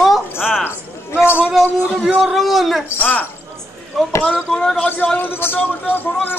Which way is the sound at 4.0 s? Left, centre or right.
Centre.